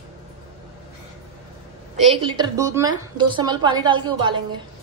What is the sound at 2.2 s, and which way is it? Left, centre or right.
A woman's voice, centre.